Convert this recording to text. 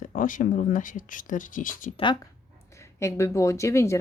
8 równa się 40, tak? Jakby było 9